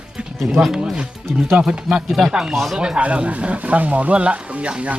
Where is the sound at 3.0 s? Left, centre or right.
Right.